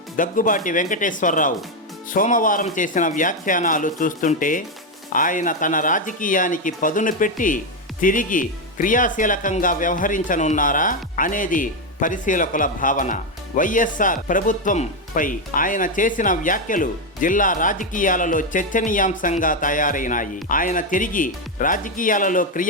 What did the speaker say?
దగ్గుబాటి వెంకటేశ్వరరావు సోమవారం చేసిన వ్యాఖ్యానాలు చూస్తుంటే ఆయన తన రాజకీయానికి పదును పెట్టి తిరిగి క్రియాశీలకంగా వ్యవహరించనున్నారా అనేది పరిశీలకుల భావన. వైఎస్ఆర్ ప్రభుత్వంపై ఆయన చేసిన వ్యాఖ్యలు జిల్లా రాజకీయాలలో చర్చనీయాంశంగా తయారైనాయి. ఆయన తిరిగి రాజకీయాలలో.